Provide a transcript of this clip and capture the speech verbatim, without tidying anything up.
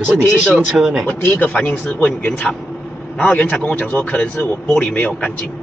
可是你是新车呢。我第一个反应是问原厂，然后原厂跟我讲说，可能是我玻璃没有干净。